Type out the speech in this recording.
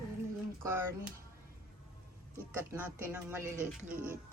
Ano yung karne? I-cut natin ng maliliit-liit.